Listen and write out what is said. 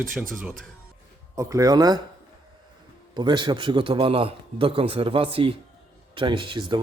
Tysięcy złotych. Oklejone. Powierzchnia przygotowana do konserwacji. Część.